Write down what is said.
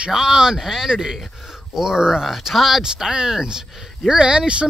Sean Hannity or Todd Starnes. You're anti-Semitic.